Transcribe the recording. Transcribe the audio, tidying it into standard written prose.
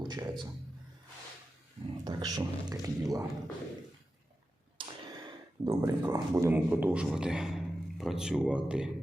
Виходить. Так що такі діла. Добренько, будемо продовжувати працювати.